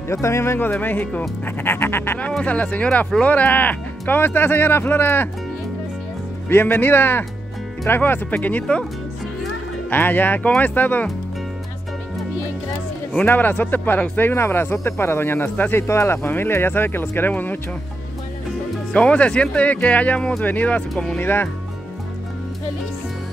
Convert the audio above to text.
Yo también vengo de México. Vamos a la señora Flora. ¿Cómo está, señora Flora? Bien, gracias. Bienvenida. ¿Y trajo a su pequeñito? Sí. Ah, ya. ¿Cómo ha estado? Hasta ahorita bien, gracias. Un abrazote para usted y un abrazote para doña Anastasia y toda la familia. Ya sabe que los queremos mucho. ¿Cómo se siente que hayamos venido a su comunidad? Feliz.